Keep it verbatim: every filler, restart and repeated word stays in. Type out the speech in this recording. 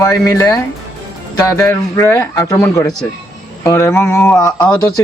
সবাই মিলে তাদের উপরে আক্রমণ করেছে ওর এবং ও আ- আহত ছিল।